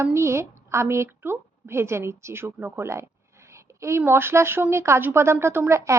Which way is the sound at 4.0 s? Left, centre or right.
Right.